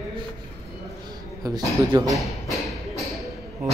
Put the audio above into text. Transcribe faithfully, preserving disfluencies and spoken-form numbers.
अब इसको जो है।